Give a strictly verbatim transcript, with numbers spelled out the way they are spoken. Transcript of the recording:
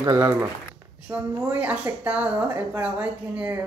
El alma. Son muy aceptados. El Paraguay tiene.